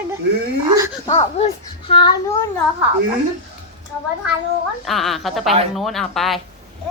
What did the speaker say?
ขอไปทางนู้นเหรอขอไปทางนู้น เขาจะไปทางโน้นอ่ะไป